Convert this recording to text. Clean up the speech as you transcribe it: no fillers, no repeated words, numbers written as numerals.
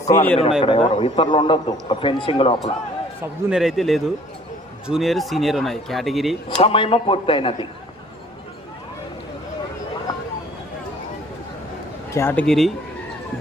Senior ఉన్నాయి brother. ఇతరులు ఉండొద్దు ఫెన్సింగ్ లోపల. సబ్ జూనియర్ అయితే లేదు, జూనియర్ సీనియర్ ఉన్నాయి కేటగిరీ. సమయము పూర్తయినది. కేటగిరీ.